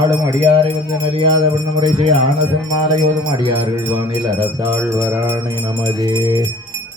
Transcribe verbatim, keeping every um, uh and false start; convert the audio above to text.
ஆளும் அடியாரை வந்து நலியாத வண்ணமுறை செய்ய ஆனசும் மாலையோதும் அடியார்கள் வானில் அரசாழ்வராணி நமதே.